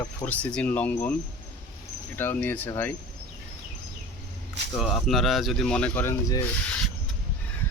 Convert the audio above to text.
Four season লঙ্ঘন, এটাও নিয়েছে ভাই। তো আপনারা যদি মনে করেন যে।